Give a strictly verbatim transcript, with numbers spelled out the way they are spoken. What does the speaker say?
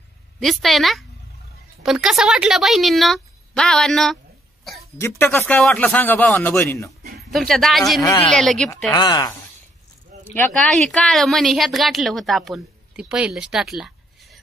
दिसतंय ना? पण कसं वाटलं बहिणींनो, भावांनो? गिफ्ट कस काय वाटलं सांगा भावांना बहिणींना. तुमच्या दाजींनी दिलेलं गिफ्ट. हा. या का ही काळ मणी ह्यात गाठलं होतं आपण ती पहिलं स्टार्टला.